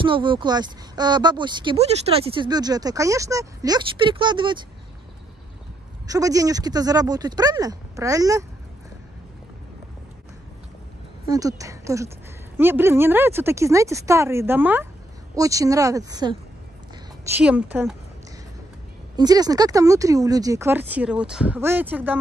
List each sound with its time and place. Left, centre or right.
0.0 s speech: centre
6.0 s speech: centre
11.2 s speech: centre
17.2 s a woman's voice: centre
19.1 s speech: centre